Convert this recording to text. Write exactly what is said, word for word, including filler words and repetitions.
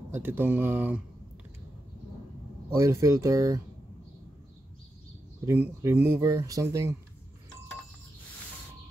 At itong uh, oil filter rem- remover something.